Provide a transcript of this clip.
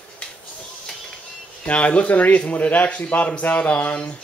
Now I looked underneath, and what it actually bottoms out on